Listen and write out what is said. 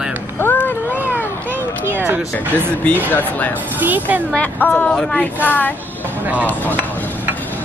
Lamb. Oh, lamb, thank you. 这个是 This is beef, that's lamb. Beef and lamb. Oh my gosh. 啊，好的好的。